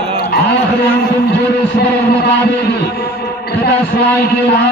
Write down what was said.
आखिरी अंतिम जोड़ी सुपर मुकाबले की।